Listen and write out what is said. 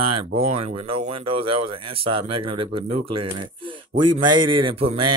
Boring with no windows. That was an inside mechanism. They put nuclear in it. We made it and put man.